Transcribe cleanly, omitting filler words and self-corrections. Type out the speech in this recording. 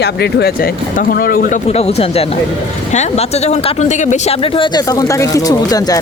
Update হয়ে যায় তখন ওর উল্টো পুল্টা বোঝান যায় না। হ্যাঁ, বাচ্চা যখন কার্টুন থেকে বেশি আপডেট হয়ে যায় তখন তাকে কিছু বোঝান যায়।